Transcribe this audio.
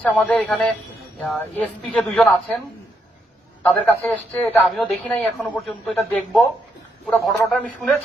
আমাদের এখানে এসপি যে দুজন আছেন তাদের কাছে এসছে, এটা আমিও দেখি নাই এখনো পর্যন্ত, এটা দেখবো। পুরো ঘটনাটা আমি শুনেছি।